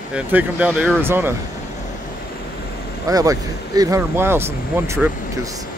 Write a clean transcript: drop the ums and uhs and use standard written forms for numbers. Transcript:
And take them down to Arizona. I had like 800 miles in one trip because